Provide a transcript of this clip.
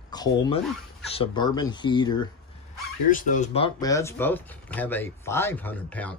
Coleman Suburban heater. Here's those bunk beds. Both have a 500-pound